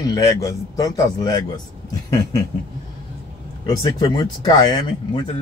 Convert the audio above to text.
Léguas, tantas léguas. Eu sei que foi muitos km, muita.